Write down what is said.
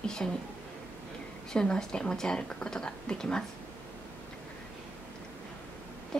一緒に収納して持ち歩くことができます。で、